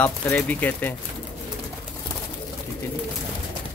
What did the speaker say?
आप भी कहते हैं, ठीक है जी।